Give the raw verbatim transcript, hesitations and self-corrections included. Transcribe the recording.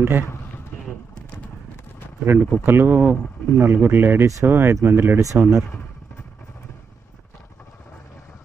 అంటే రెండు కుక్కలు, నలుగురు లేడీస్, ఐదు మంది లేడీస్ ఉన్నారు.